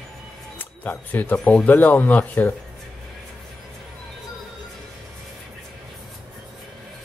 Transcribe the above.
Так, все это поудалял нахер.